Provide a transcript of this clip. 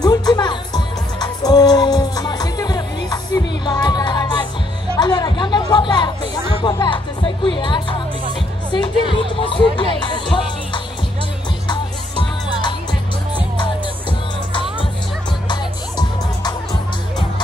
L'ultima. Oh, ma siete bravissimi, vai, vai, vai, vai. Allora, gambe un po' aperte, gambe un po' aperte, stai qui, eh. Senti il ritmo sui piedi.